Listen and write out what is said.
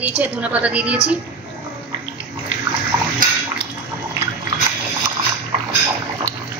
দিয়েছি, ধনে পাতা দিয়ে দিয়েছি।